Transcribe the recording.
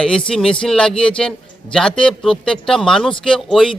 AC machine লাগিয়েছেন, যাতে প্রত্যেকটা মানুষকে ওই।